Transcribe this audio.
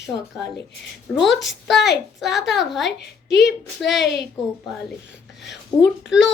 সকালে, রোজ তাই চাঁদা ভাই টিপ দেয় কপালে। উঠলো।